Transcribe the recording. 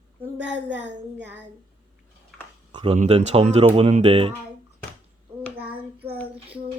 그런 데는 처음 들어보는데.